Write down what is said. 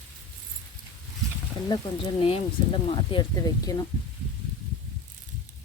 எல்லாம் கொஞ்சம் நேம்ஸ் எல்லாம் மாற்றி எடுத்து வைக்கணும்.